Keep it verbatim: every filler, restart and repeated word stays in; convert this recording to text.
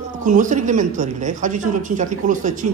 Cunosc reglementările, H G cinci opt cinci, articolul o sută cinci.